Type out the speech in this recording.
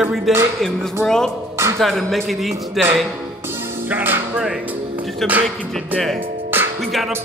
Every day in this world, we try to make it each day. Try to pray just to make it today. We gotta.